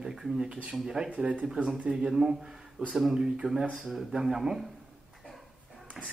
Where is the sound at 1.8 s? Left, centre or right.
Centre.